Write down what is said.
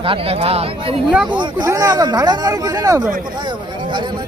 ওগুলা কিছু না হবে, ঘাড়ে মারে কিছু না হবে।